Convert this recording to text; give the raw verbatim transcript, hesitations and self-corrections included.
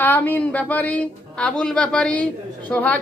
Amin Bepari, Abul Bepari, Sohag.